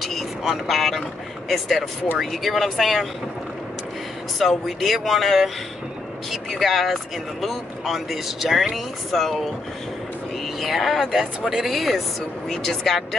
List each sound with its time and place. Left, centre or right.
0.0 s speech: centre
4.4 s speech: centre